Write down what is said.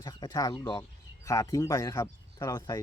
กระชากลูกดอกขาดทิ้งไปนะครับ ถ้าเราใส่